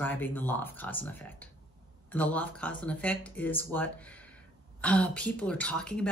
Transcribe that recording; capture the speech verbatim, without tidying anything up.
The law of cause and effect. And the law of cause and effect is what uh, people are talking about.